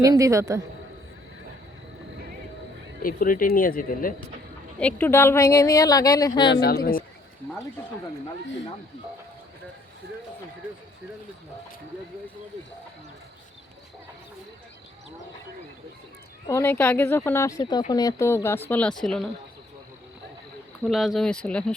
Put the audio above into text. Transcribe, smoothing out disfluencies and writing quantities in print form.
মেহেন্দি পাতা। এই পুরিটাই নিয়ে যেতে। একটু ডাল ভেঙে নিয়ে লাগাইলে, হ্যাঁ, মেহেন্দি গাছ। মালিকের তো জানি, মালিকের নাম কি? সিরাজ ভাই। অনেক আগে যখন আসছি তখন এত গাছপালা ছিল না, খোলা জমি ছিল। এখন।